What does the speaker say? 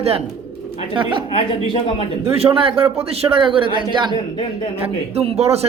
দেন। আচ্ছা, 200 কমা দেন। 200 না, একবারে 2500 টাকা করে দেন। যান। দেন দেন দেন, ওকে। একদম বড়।